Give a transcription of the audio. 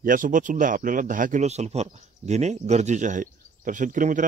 यासोबतसुद्धा आपल्याला 10 kilo sulphur घेणे गरजेचे आहे. तर शेतकरी मित्रांनो.